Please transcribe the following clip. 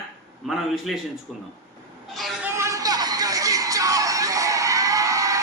మనం విశ్లేషించుకుందాం.